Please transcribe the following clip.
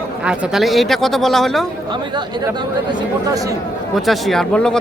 আচ্ছা, তাহলে এইটা কত বলা হলো? আমি এটা দাম চাইছি 85। 85। আর বললো কত?